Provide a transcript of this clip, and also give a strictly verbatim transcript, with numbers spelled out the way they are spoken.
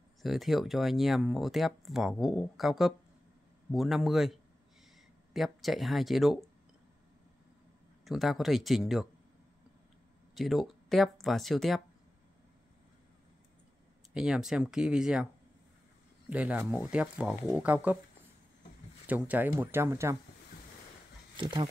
Giới thiệu cho anh em mẫu tép vỏ gỗ cao cấp bốn năm mươi, tép chạy hai chế độ. Chúng ta có thể chỉnh được chế độ tép và siêu tép. Anh em xem kỹ video. Đây là mẫu tép vỏ gỗ cao cấp, chống cháy một trăm phần trăm. Chúng ta.